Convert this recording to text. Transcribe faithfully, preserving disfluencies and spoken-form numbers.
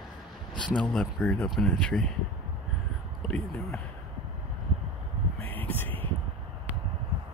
Snow leopard up in a tree. What are you doing? Maxie.